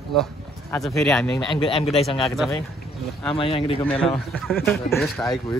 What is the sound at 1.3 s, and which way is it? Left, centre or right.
Speech, centre.